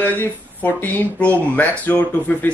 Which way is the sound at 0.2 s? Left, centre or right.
Left.